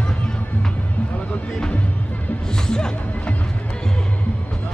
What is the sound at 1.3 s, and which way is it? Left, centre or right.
Music, left.